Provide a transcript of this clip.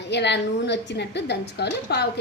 ఇలా నూనె వచ్చినట్టు దంచుకోవాలి. పావు.